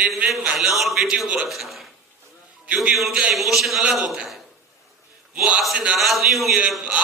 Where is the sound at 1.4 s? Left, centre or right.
Centre.